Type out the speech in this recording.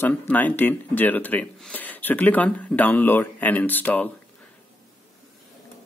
1903. So click on download and install.